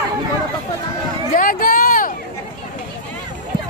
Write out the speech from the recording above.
Jago.